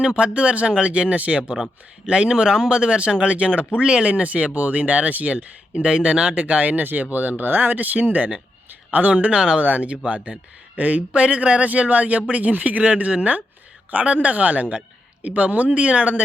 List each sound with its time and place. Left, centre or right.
0.0 s speech: right
3.3 s a man's voice: right
3.8 s speech: right
4.1 s a man's voice: right
9.3 s speech: right
9.6 s a man's voice: right